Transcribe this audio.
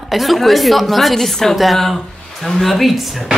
E su questo non si discute. Sta una pizza.